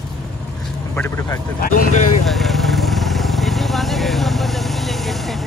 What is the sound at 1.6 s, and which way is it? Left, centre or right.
Speech, left.